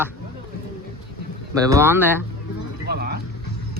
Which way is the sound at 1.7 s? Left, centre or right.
Centre.